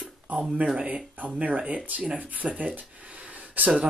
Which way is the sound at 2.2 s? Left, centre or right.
Right.